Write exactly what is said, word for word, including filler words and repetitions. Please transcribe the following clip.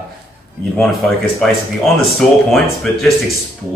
You'd want to focus basically on the sore points, but just explore.